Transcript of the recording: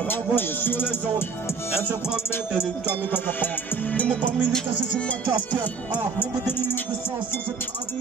Renvoyé sur les ondes, elle se prend tel une camion vagabond. Des mots parmi les cachés sur ma casquette. Ah, les mots dénués de sens sur cette.